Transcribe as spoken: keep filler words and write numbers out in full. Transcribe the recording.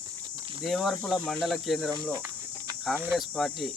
దేవరుప్పుల మండల కేంద్రంలో కాంగ్రెస్ పార్టీ.